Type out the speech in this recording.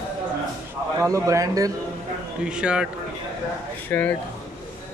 ভালো ব্র্যান্ডের T shirt, shirt.